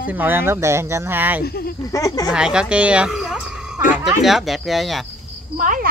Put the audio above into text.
Xin mời ăn đốt đèn cho anh hai. Anh hai có cái thằng chớp chớp đẹp ghê nha. Mới.